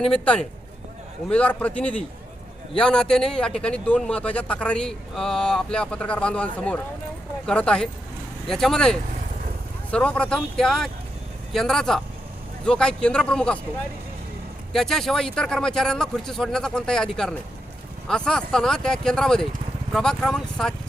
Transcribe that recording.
निमित्ताने उमेदवार प्रतिनिधी या नात्याने या ठिकाणी दोन महत्त्वाच्या तक्रारी आपल्या पत्रकार बांधवांसमोर करत आहे. याच्यामध्ये सर्वप्रथम त्या केंद्राचा जो काही केंद्रप्रमुख असतो त्याच्याशिवाय इतर कर्मचाऱ्यांना खुर्ची सोडण्याचा कोणताही अधिकार नाही. असं असताना त्या केंद्रामध्ये प्रभाग क्रमांक 7.